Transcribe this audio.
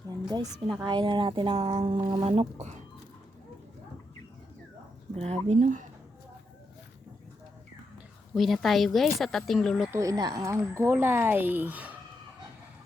Yan guys, pinakain na natin ang mga manok. Grabe no. Uwi na tayo guys at ating lulutuin na ang gulay.